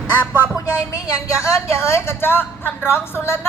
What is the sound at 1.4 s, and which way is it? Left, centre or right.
A woman's voice, left.